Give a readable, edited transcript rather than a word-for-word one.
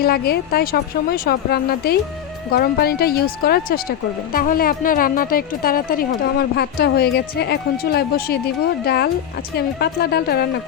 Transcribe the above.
লাগে, তাই সবসময় সব রান্নাতেই গরম পানিটা ইউজ করার চেষ্টা করবেন, তাহলে আপনার রান্নাটা একটু তাড়াতাড়ি হবে। তো আমার ভাতটা হয়ে গেছে, এখন চুলায় বসিয়ে দিব ডাল। আজকে আমি পাতলা ডালটা রান্না।